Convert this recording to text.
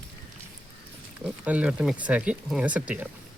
നല്ലതായിട്ട് മിക്സാക്കി ഇങ്ങനെ സെറ്റ് ചെയ്യാം.